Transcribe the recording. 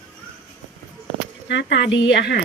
หน้าตาดีอาหาร